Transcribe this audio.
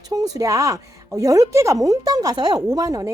총수량 10개가 몽땅 가서요. 5만원에.